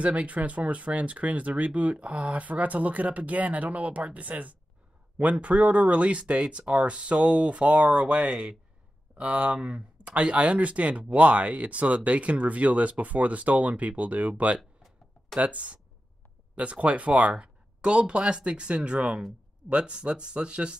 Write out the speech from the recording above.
That make Transformers fans cringe, the reboot. Oh, I forgot to look it up again. I don't know what part this is. When pre-order release dates are so far away. I understand why. It's so that they can reveal this before the stolen people do, but that's quite far. Gold plastic syndrome. Let's just